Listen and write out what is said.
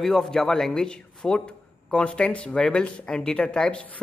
Of Java language. Fourth, constants, variables and data types.